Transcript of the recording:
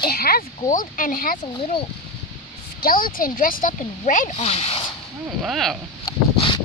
It has gold and it has a little skeleton dressed up in red on it. Oh, wow.